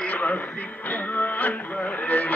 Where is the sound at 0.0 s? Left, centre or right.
Left.